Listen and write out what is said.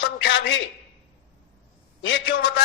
संख्या भी। ये क्यों बताया?